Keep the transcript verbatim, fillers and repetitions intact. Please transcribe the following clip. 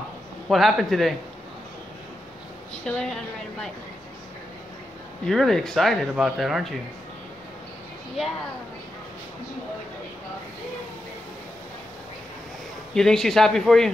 What happened today? She learned how to ride a bike. You're really excited about that, aren't you? Yeah. You think she's happy for you?